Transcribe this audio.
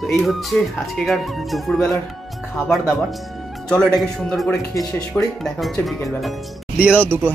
তো এই হচ্ছে আজকেকার দুপুরবেলার খাবার দাবার। চলো এটাকে সুন্দর করে খেয়ে শেষ করি, দেখা হচ্ছে বিকেলবেলাতে। দিয়ে দাও দুটো।